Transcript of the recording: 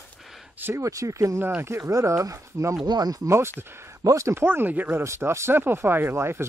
See what you can get rid of. Number one, most importantly, get rid of stuff. Simplify your life as